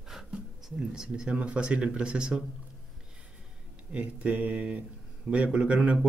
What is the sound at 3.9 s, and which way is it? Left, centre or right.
Speech, right.